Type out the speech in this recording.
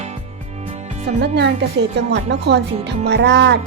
สำนักงานเกษตรจังหวัดนครศรีธรรมราช